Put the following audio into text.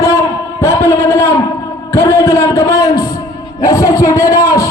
ప్యాపిలి మండలం, కర్నూలు జిల్లా commands SSC డేడాష్.